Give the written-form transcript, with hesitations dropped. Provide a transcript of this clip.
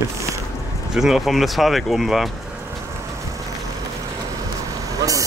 Jetzt wissen wir auch, warum das Fahrwerk oben war.